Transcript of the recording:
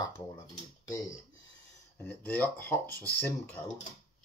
All over your beer. And the hops were Simcoe.